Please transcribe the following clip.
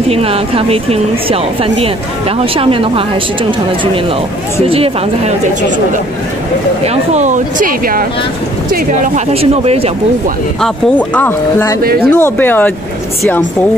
厅啊、咖啡厅、小饭店，然后上面的话还是正常的居民楼，所以这些房子还有在居住的。然后这边的话，它是诺贝尔奖博物馆。啊，来诺贝尔奖博物。